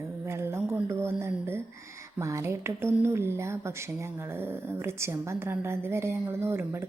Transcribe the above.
വെള്ളം കൊണ്ടുപോകുന്നുണ്ട്. മാലയിട്ടിട്ടൊന്നുമില്ല. പക്ഷെ ഞങ്ങൾ വൃശ്ചികം 12-ാം തീയതി വരെ ഞങ്ങൾ നോലുമ്പ്.